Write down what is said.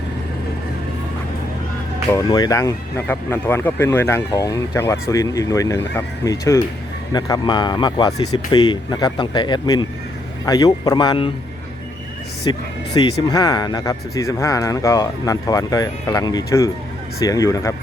ก็หน่วยดังนะครับนันทวันก็เป็นหน่วยดังของจังหวัดสุรินทร์อีกหน่วยหนึ่งนะครับ มีชื่อนะครับมามากกว่า 40 ปีนะครับ ตั้งแต่แอดมิน อายุประมาณ 14 15 นะครับ 14 15 นั้นก็นันทวันก็กำลังมีชื่อเสียงอยู่นะครับ